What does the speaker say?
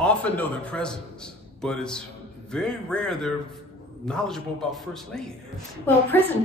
Often know their presidents, but it's very rare they're knowledgeable about first ladies. Well, President